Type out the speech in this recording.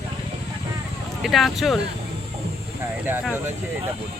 এটা আঁচল। হ্যাঁ, এটা আঁচল আছে, এটা বডি।